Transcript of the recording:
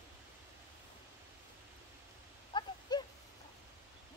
Okay, here.